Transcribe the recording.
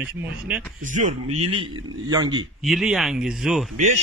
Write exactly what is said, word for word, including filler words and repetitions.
Shu mashina Zo'r, yili yangi. Yili yangi, zo'r. Besh.